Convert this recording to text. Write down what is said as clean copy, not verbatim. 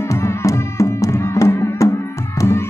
(no speech)